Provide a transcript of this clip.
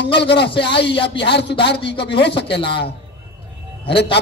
मंगल ग्रह से आई या बिहार सुधार दी, कभी हो सकेला? अरे।